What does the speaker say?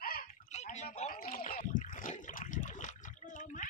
Lô má.